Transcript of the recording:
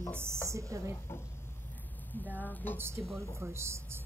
Separate the vegetable first.